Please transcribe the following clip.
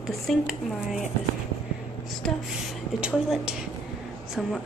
The sink, my stuff, the toilet, some